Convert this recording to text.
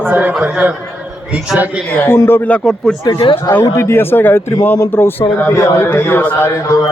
परिजन दीक्षा के लिए आए। কুণ্ডবিলাকত প্ৰত্যেকে আহুতি দি আছে, গায়ত্ৰী মহামন্ত্ৰ উচ্চাৰণ কৰি আহুতি দি আছে। बता रहे।